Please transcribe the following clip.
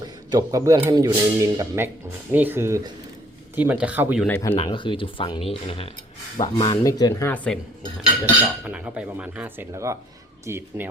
จบกระเบื้องให้มันอยู่ในมิลกับแม็กนะฮะนี่คือ ที่มันจะเข้าไปอยู่ในผนังก็คือจุดฝั่งนี้นะฮะประมาณไม่เกิน 5 เซนนะฮะเราจะเจาะผนังเข้าไปประมาณ 5 เซนแล้วก็กรีดแนว